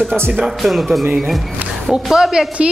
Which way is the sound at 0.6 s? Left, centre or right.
Centre.